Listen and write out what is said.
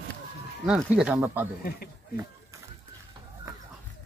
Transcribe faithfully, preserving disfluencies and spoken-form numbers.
না না ঠিক আছে, আমরা পা দেবো।